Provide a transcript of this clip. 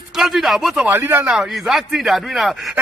Country that most of our leaders now is acting, they are doing.